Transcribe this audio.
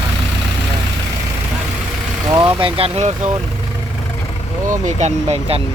อ๋อ แบ่งกันคนละโซน โอ้ มีการแบ่งกัน